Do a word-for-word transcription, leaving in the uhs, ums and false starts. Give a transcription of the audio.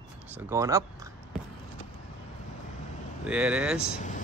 So going up, there it is.